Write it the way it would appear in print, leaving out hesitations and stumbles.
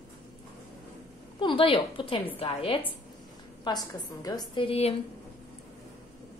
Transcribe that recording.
Bunda yok. Bu temiz gayet. Başkasını göstereyim.